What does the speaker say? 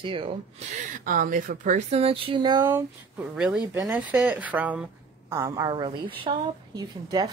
Too. If a person that you know would really benefit from our relief shop, you can definitely.